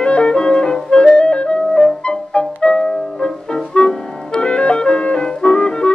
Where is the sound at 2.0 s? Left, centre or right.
Left.